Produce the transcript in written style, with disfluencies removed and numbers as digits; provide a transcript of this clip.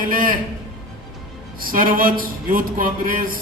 सर्वच युथ काँग्रेस.